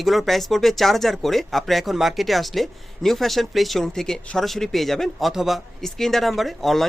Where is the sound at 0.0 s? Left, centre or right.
Centre.